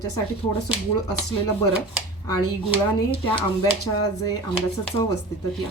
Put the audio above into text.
त्याच्यासाठी थोडंसं गूळ असलेलं बरं आणि गुळाने त्या आंब्याच्या जे आंब्याचं चव असते तर ती.